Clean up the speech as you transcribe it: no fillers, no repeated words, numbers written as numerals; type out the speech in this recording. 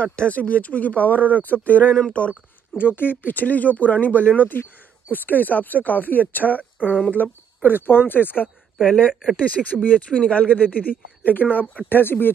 88 bhp की power और 113 Nm torque, जो कि पिछली जो पुरानी बलेनो थी उसके हिसाब से काफ़ी अच्छा मतलब रिस्पॉन्स है इसका। पहले 86 bhp निकाल के देती थी, लेकिन अब 88 bhp।